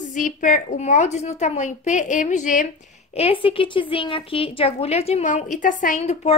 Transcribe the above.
Zíper, o moldes no tamanho PMG, esse kitzinho aqui de agulha de mão e tá saindo por